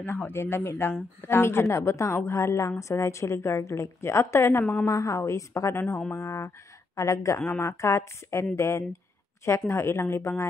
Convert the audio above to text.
Na ho din lami lang. Lami jud na butang og halang, so na chili garlic. After na mga mahaw is pakanon ho mga alaga nga mga cats and then check na ho ilang libangan.